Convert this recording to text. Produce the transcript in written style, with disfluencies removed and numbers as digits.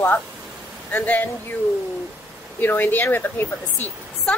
Up, and then you know, in the end we have to pay for the seat. Some